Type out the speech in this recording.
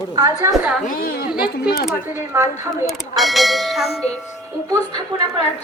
আজ আমরা ইলেকট্রিক মডেলের মাধ্যমে আপনাদের সামনে উপস্থাপনা করার।